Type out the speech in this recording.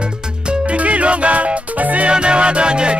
Dikiluonga, Asiyo ne wadonje.